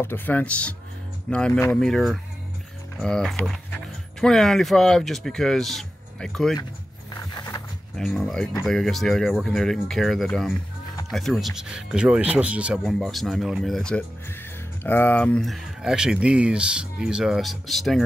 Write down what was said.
Self-defense 9mm for $29.95, just because I could. And I guess the other guy working there didn't care that I threw in some, because really you're supposed to just have one box of 9mm, that's it. Actually, these Stingers.